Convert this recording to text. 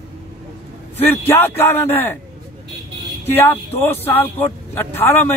फिर क्या कारण है कि आप 2 साल को 18 महीने।